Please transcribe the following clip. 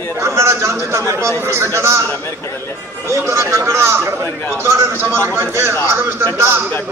ಕನ್ನಡ ಚಲನಚಿತ್ರ ನಿರ್ಮಾಪಕರ ಸಂಘದ ನೂತನ ಕಟ್ಟಡ ಉದ್ಘಾಟನೆ ಸಮಾರಂಭಕ್ಕೆ ಆಗಮಿಸಿದಂತ.